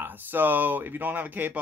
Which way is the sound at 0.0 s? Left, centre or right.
Right.